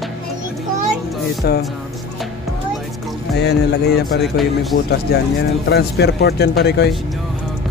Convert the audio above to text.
Ito. Ayan, nilagay yan pare ko, yung may butas dyan. Yan ang transfer port yan pare ko.